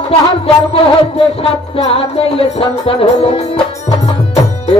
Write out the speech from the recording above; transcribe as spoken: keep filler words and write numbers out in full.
তাহার গর্ভ হইতে সাতটা মেয়ে সন্তান হলো।